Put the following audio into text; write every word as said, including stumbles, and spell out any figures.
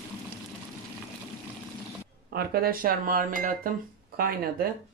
Arkadaşlar marmelatım kaynadı.